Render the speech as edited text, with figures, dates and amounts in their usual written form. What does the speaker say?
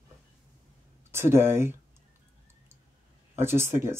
today. I just think it's